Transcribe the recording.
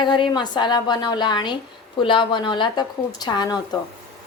घरी मसाला बनवला आणि पुलाव बनवला तर खूप छान होतो.